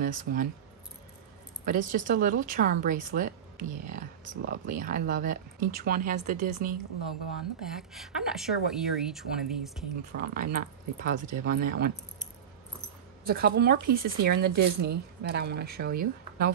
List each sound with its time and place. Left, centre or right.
0.0 s speech: right
1.7 s speech: right
7.6 s speech: centre
10.1 s speech: right
13.2 s speech: right